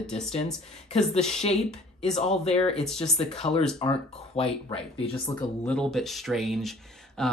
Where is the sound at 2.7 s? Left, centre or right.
Centre.